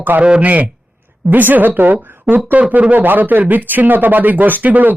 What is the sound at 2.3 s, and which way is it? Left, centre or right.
Speech, centre.